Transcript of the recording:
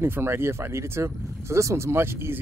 From right here if I needed to. So this one's much easier.